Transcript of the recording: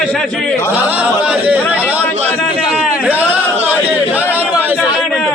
यशाची. मराठी माणसाला न्याय. मराठी माणसाला न्याय.